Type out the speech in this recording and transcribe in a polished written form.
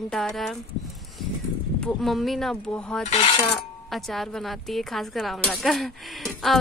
आ रहा है। मम्मी ना बहुत अच्छा अचार बनाती है, खासकर आंवला का।